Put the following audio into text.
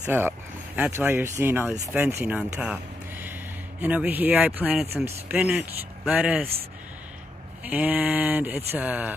So that's why you're seeing all this fencing on top. And over here I planted some spinach, lettuce, and it's a